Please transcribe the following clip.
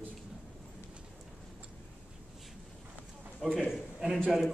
From now. Okay, energetic.